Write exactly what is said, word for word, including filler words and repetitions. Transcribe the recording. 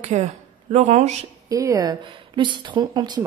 L'orange et euh, le citron en petits.